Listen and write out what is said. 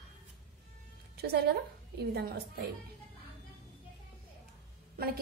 చూసారు కదా, ఈ విధంగా వస్తాయి మనకి.